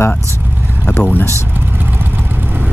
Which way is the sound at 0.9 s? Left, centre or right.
Left.